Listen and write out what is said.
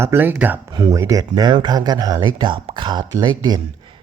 เลขดับหวยเด็ดแนวทางการหาเลขดับคัดเลขเด่น